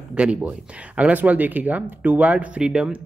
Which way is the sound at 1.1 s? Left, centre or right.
Right.